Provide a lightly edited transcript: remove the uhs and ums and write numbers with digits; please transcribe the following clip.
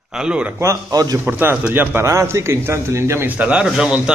Allora, qua oggi ho portato gli apparati che intanto li andiamo a installare, ho già montato.